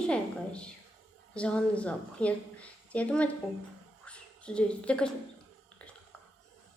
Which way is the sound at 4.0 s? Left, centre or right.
Centre.